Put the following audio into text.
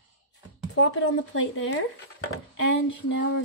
Plop it on the plate there. And now we're